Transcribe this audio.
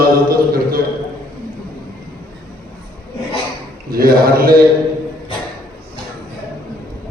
वाजवतच फिरतोय. जे हरले.